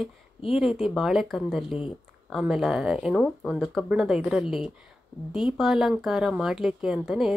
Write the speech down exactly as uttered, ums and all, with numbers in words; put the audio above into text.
ಈ ರೀತಿ ಬಾಳೆಕಂದಲ್ಲಿ, ಆಮೇಲೆ ಏನು ಒಂದು ಕಬ್ಬಿಣದ ಇದರಲ್ಲಿ ದೀಪಾಲಂಕಾರ ಮಾಡಲಿಕ್ಕೆ ಅಂತಲೇ.